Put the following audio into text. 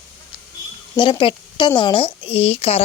അന്നേരം പെട്ടെന്നാണ് ഈ കറ.